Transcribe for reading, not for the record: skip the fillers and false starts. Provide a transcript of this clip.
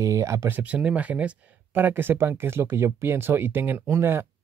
Apercepción de imágenes para que sepan qué es lo que yo pienso y tengan una